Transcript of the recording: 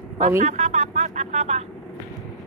後面。搭卡巴，搭卡巴。